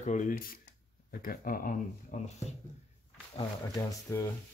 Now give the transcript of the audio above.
Against the